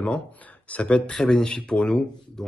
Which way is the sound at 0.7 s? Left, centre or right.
Left.